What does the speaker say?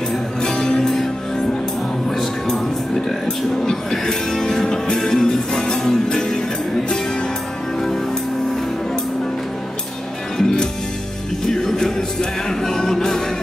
Always confidential, hidden from the You can stand all night.